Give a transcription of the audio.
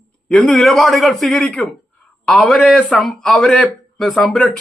എന്ത് നിലപാടുകൾ സ്വീകരിക്കും? അവരെ സംരക്ഷിക്കും.